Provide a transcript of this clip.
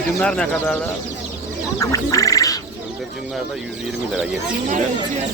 Bıldırcınlar ne kadar? Bıldırcınlar da 120 lira yetişkinler.